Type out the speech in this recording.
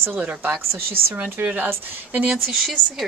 A litter box, so she surrendered her to us. And Nancy, she's here.